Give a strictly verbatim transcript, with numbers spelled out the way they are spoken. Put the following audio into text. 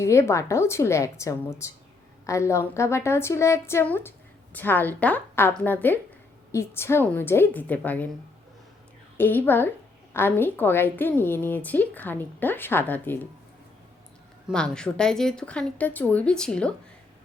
জিরে বাটাও ছিল এক চামচ, আর লঙ্কা বাটাও ছিল এক চামচ। ঝালটা আপনাদের ইচ্ছা অনুযায়ী দিতে পারেন। এইবার আমি কড়াইতে নিয়ে নিয়েছি খানিকটা সাদা তেল। মাংসটায় যেহেতু খানিকটা চর্বি ছিল।